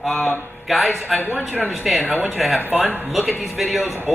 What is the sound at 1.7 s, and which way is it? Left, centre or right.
A man's voice, centre.